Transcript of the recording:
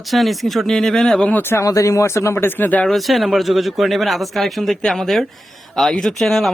Screenshot নিয়ে নেবেন এবং হচ্ছে আমাদের এই হোয়াটসঅ্যাপ নাম্বারটা স্ক্রিনে দেওয়া রয়েছে, এই নাম্বারে যোগাযোগ করে নেবেন। আদার্স কালেকশন দেখতে আমাদের ইউটিউব চ্যানেল।